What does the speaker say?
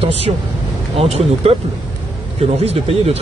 Tensions entre nos peuples que l'on risque de payer de très